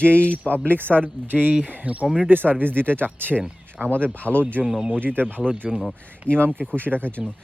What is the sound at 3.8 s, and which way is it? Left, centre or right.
Speech, centre.